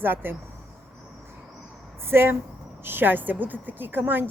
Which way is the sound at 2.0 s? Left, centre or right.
Right.